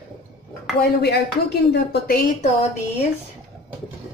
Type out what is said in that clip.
While we are cooking the potato, this,